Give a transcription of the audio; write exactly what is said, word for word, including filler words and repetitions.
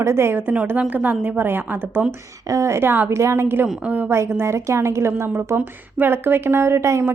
ദൈവത്തിനോട് നമുക്ക് നന്ദി പറയാം. അതിപ്പം രാവിലെ ആണെങ്കിലും വൈകുന്നേരമൊക്കെ ആണെങ്കിലും നമ്മളിപ്പം വിളക്ക് വെക്കണ ഒരു ടൈം.